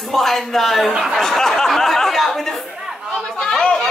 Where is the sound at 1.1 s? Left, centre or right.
Centre.